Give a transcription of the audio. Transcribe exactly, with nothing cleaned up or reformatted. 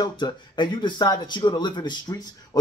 Shelter and you decide that you're gonna live in the streets or